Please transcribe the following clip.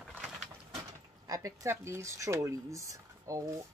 I picked up these trolleys. Oh.